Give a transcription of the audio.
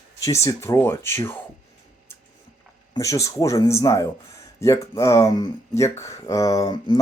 Чи сітро, чи на що схоже, не знаю. Як